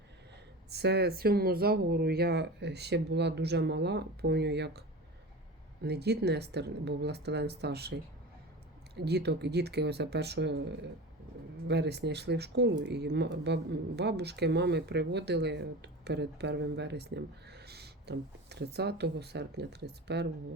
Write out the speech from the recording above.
Це цьому заговору я ще була дуже мала, пам'ятаю, як не дід Нестер, бо Властелен старший. Дітки ось 1 вересня йшли в школу, і бабушки, мами приводили от перед 1 вересням, там 30 серпня, 31.